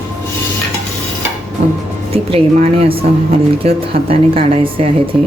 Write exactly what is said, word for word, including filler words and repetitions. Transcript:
अगदी प्रेमाने असं हलक्यात हाताने काढायचे आहेत हे.